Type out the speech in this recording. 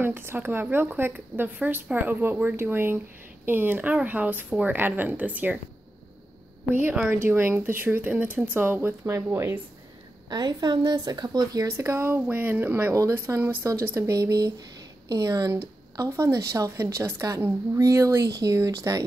Wanted to talk about real quick the first part of what we're doing in our house for Advent this year. We are doing The Truth in the Tinsel with my boys. I found this a couple of years ago when my oldest son was still just a baby and Elf on the Shelf had just gotten really huge that